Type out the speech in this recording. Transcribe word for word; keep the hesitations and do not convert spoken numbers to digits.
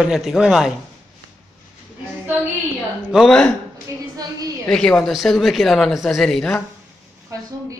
A te, come mai? Perché ci sono io. Come? Perché ci sono io. Perché quando sei tu, perché la nonna sta serena? Quando sono io.